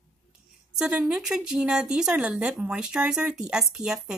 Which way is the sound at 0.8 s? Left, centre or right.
Centre.